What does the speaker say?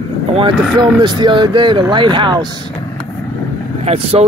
I wanted to film this the other day, the lighthouse at